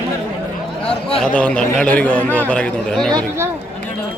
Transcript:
ಯಾವುದೋ ಒಂದು 12ವರೆಗೆ ಒಂದು ವ್ಯಾಪಾರ ಆಗಿದೆ ನೋಡಿ, 12ವರೆಗೆ.